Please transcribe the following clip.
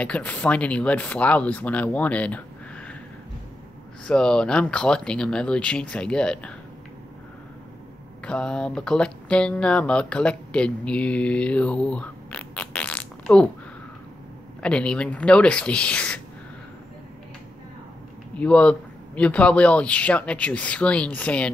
I couldn't find any red flowers when I wanted. So, and I'm collecting them every chance I get. Come a collecting, I'm a collecting you. Oh, I didn't even notice these. You're probably all shouting at your screen saying,